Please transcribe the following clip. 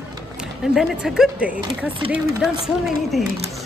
And then it's a good day because today we've done so many things.